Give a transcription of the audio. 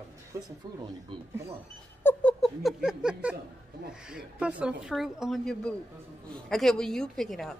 Put some fruit on your boot. Come on. Give me something. Come on. Yeah, put some fruit on your boot. Okay, well, you pick it up.